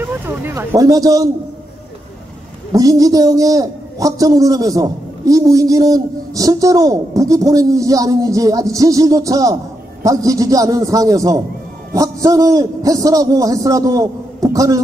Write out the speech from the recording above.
얼마 전 무인기 대응에 확전을 운운하면서 이 무인기는 실제로 북이 보냈는지 아닌지 아직 진실조차 밝혀지지 않은 상황에서 확전을 했으라고 했으라도 북한을